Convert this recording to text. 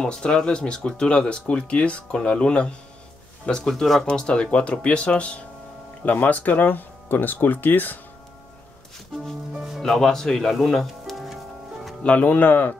Mostrarles mi escultura de Skull Kid con la luna. La escultura consta de cuatro piezas: la máscara con Skull Kid, la base y la luna. La luna